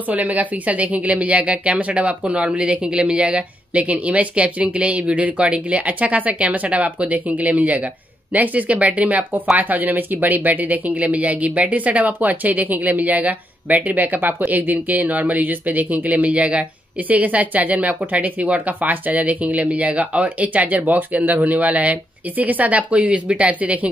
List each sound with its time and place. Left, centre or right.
0.1 s speech: right
16.3 s speech: right
17.1 s speech: right